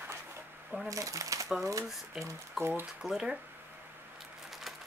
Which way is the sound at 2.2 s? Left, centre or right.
Centre.